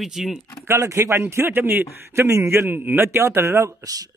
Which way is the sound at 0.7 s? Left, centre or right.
Right.